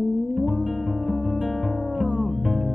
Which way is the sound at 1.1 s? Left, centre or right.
Left.